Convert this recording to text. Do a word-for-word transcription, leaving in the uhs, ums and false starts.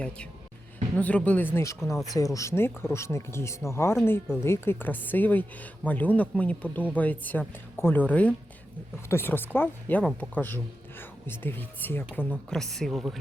Ну, зробили знижку на оцей рушник. Рушник дійсно гарний, великий, красивий. Малюнок мені подобається, кольори. Хтось розклав, я вам покажу. Ось дивіться, як воно красиво виглядає.